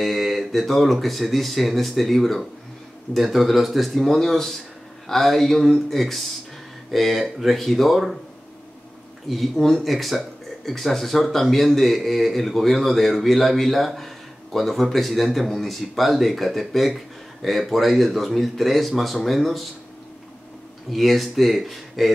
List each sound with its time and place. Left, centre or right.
0.0 s speech: centre
9.3 s speech: centre
20.9 s speech: centre